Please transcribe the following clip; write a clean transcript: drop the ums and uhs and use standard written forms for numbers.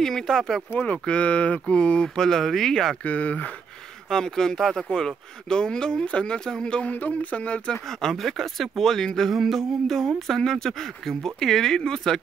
Imita pe acolo, că cu pălăria, că am cântat acolo. Dom, dom, să înălțăm, dom, dom, să înălțăm. Am plecat să colindăm, dom, dom, să înălțăm. Când boierii nu s-a